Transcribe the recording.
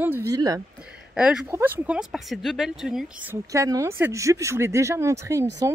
Mondeville. Je vous propose qu'on commence par ces deux belles tenues qui sont canons. Cette jupe, je vous l'ai déjà montrée, il me semble.